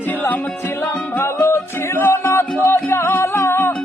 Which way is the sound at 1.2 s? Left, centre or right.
Left.